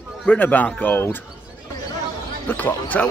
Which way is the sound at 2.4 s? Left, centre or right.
Left.